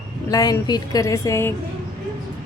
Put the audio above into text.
Line fit કરે છે.